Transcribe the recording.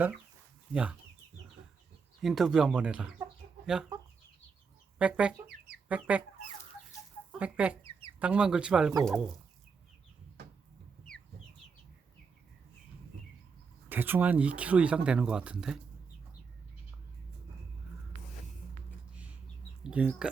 야, 인터뷰 한번 해라. 야, 빽빽, 빽빽, 빽빽. 땅만 긁지 말고. 대충 한 2kg 이상 되는 것 같은데? 이게.